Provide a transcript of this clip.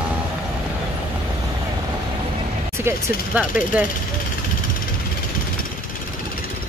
To get to that bit there.